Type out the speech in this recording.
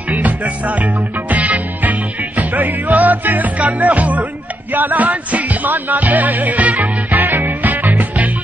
ደስ አለኝ። በሕይወት እስካለሁኝ ያለ አንቺ ማን አለ?